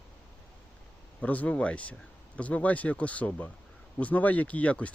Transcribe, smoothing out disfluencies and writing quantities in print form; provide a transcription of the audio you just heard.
Розвивайся, розвивайся як особа, узнавай, які якості.